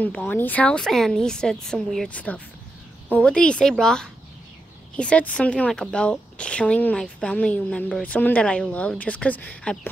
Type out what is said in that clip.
Bonnie's house, and he said some weird stuff. Well, what did he say, brah? He said something like about killing my family member, someone that I love, just because I